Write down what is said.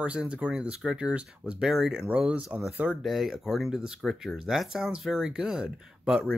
Our sins according to the Scriptures, was buried, and rose on the third day according to the Scriptures. That sounds very good, but